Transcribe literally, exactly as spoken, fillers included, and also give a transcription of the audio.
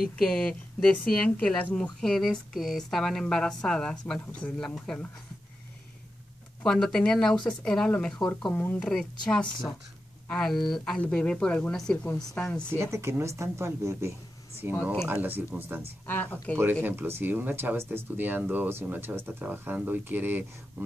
Y que decían que las mujeres que estaban embarazadas, bueno, pues la mujer, ¿no? Cuando tenían náuseas era a lo mejor como un rechazo Claro. al, al bebé por alguna circunstancia. Fíjate que no es tanto al bebé, sino Ok. a la circunstancia. Ah, ok. ok. Por ejemplo, si una chava está estudiando, si una chava está trabajando y quiere un